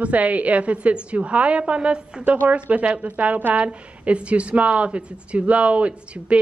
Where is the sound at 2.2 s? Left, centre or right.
Right.